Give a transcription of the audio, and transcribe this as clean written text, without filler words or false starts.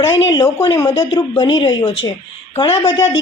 જોડાઈને લોકોને મદદરૂપ બની રહ્યો છે. ઘણા બધા.